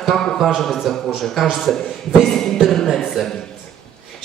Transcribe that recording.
Как ухаживать за кожей? Кажется, весь интернет забит.